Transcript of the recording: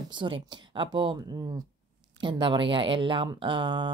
Sorry, അപ്പോൾ എന്താ പറയുക, എല്ലാം.